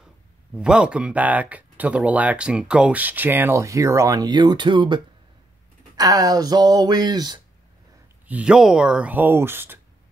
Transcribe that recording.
Welcome back to the Relaxing Ghost channel here on YouTube. As always, your host,